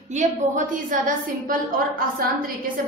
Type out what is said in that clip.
ये बहुत ही ज्यादा सिंपल और आसान तरीके से।